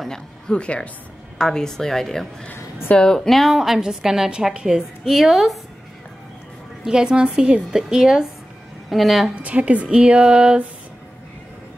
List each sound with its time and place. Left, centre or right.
0.0 s a woman's voice: centre
2.4 s a woman's voice: centre
6.8 s a woman's voice: centre
9.3 s a woman's voice: right